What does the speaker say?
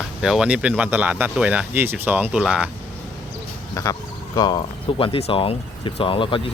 เดี๋ยววันนี้เป็นวันตลาดนัดด้วยนะ 22 ตุลา นะครับ ก็ทุกวันที่ 2 12 แล้วก็